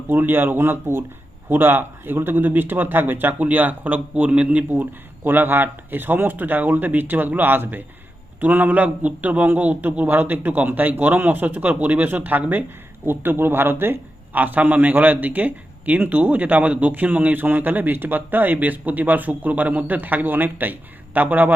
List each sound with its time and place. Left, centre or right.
0.1 s a man's voice: right